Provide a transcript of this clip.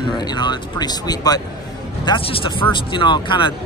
You know, it's pretty sweet. But that's just the first, you know, kind of